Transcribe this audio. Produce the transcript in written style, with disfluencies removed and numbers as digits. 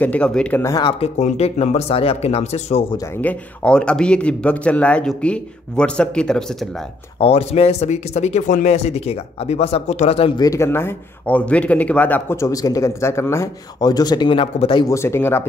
घंटे का वेट करना है, आपके कॉन्टैक्ट नंबर सारे आपके नाम से शो हो जाएंगे। और अभी एक बग चल रहा है जो कि व्हाट्सएप की तरफ से चल रहा है और इसमें सभी के फ़ोन में ऐसे ही दिखेगा। अभी बस आपको थोड़ा टाइम वेट करना है और वेट करने के बाद आपको 24 घंटे का इंतजार करना है। और जो सेटिंग मैंने आपको बताई वो सेटिंग अगर आप